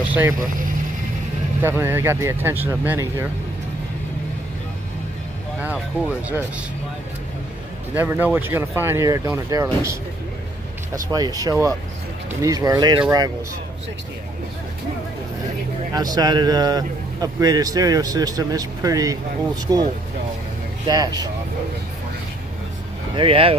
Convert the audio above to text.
Sabre. Definitely got the attention of many here. How cool is this? You never know what you're going to find here at Donner Derelicts. That's why you show up. And these were late arrivals. Outside of the upgraded stereo system, it's pretty old school dash. There you have it.